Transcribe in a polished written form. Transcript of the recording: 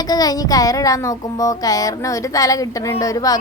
ഒക്കെ കഴിഞ്ഞ് കയറിടാൻ നോക്കുമ്പോൾ കയറിന് ഒരു തല കിട്ടുന്നുണ്ട്, ഒരു ഭാഗം.